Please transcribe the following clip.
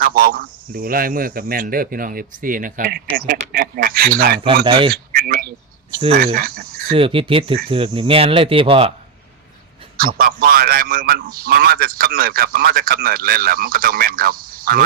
ครับผม ดูลายมือกับแม่นเด้อพี่น้อง FC นะครับ พี่น้องท่านใด ซื้อผิดผิดถึกถึกๆนี่แม่นเลยตีพ่อ ครับพ่อลายมือมันมาจากกำเนิดครับ มันมาจากกำเนิดเลยแหละมันก็ต้องแม่นครับมันมา